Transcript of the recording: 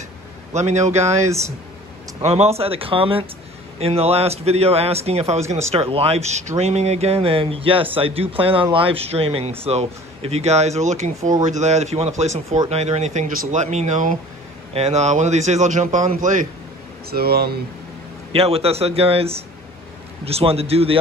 Let me know, guys. I also had a comment in the last video asking if I was going to start live streaming again, and yes, I do plan on live streaming, so if you guys are looking forward to that, if you want to play some Fortnite or anything, just let me know, and one of these days I'll jump on and play. So, yeah, with that said, guys, just wanted to do the